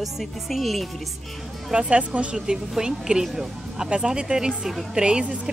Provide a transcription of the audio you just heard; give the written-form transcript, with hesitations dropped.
Se sentissem livres. O processo construtivo foi incrível. Apesar de terem sido três